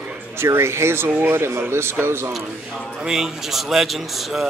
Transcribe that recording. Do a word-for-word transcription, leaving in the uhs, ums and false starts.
Jerry Hazelwood, and the list goes on. I mean, just legends. Uh,